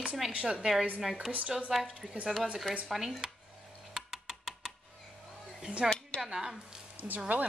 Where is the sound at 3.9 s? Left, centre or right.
Centre.